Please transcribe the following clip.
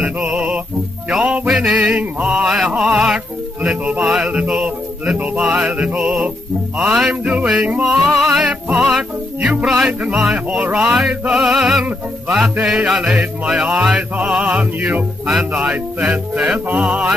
Little, you're winning my heart, little by little, little by little. I'm doing my part. You brighten my horizon. That day I laid my eyes on you, and I said, says I.